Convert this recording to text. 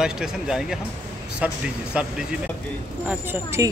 Station जाएंगे हम Surf DG में। अच्छा, ठीक।